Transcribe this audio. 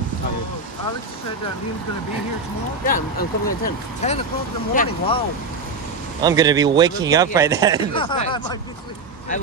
So Alex said that Liam's going to be here tomorrow. Yeah, I'm coming at 10. 10 o'clock in the morning, wow. I'm going to be waking up by then. I might be sleeping.